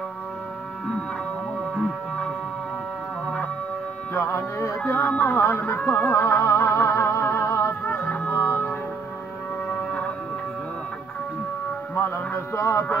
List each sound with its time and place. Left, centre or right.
4.1 s speech: left
6.0 s music: left
9.7 s music: centre
12.5 s music: left